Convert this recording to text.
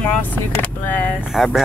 Small Snickers blast. Happy.